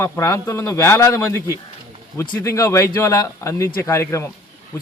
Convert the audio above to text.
మా ప్రాంతంలో ఉన్న వేలాది మందికి ఉచితంగా వైద్యం అందించే కార్యక్రమం.